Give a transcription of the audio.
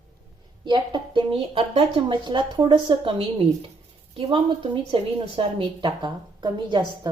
यात टाकते मी अर्धा चम्मचला थोडंसं कमी मीठ, किंवा मग तुम्ही चवीनुसार मीठ टाका, कमी जास्त.